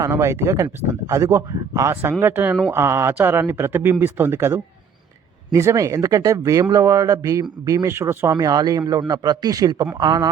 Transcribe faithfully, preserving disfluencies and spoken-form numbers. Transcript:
ఆనవాయితీగా కనిపిస్తుంది. అదిగో ఆ సంఘటనను, ఆ ఆచారాన్ని ప్రతిబింబిస్తుంది కదూ. నిజమే, ఎందుకంటే వేములవాడ భీ భీమేశ్వర స్వామి ఆలయంలో ఉన్న ప్రతి శిల్పం ఆనాడు.